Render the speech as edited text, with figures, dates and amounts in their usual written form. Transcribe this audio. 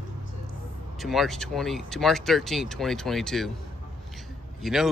To March 13th, 2022. You know.